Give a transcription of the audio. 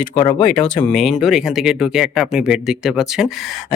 করাবো। এটা হচ্ছে মেইন ডোর। এখান থেকে ঢুকে একটা আপনি বেড দেখতে পাচ্ছেন।